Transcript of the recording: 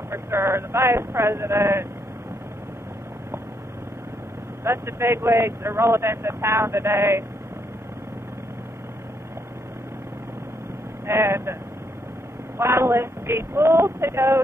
Officer, the vice president. Bunch of bigwigs are rolling into town today. And while it'd be cool to go